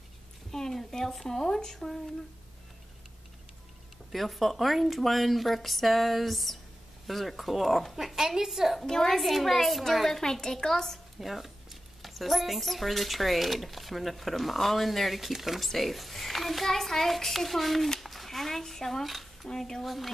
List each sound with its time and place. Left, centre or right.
0.5 s a woman's voice: centre
4.1 s a woman's voice: centre
8.8 s a child's voice: centre
9.2 s speech: centre
10.0 s a child's voice: centre
11.1 s speech: centre
15.6 s a child's voice: centre
19.0 s a sound: centre
19.5 s a child's voice: centre
19.8 s speech: centre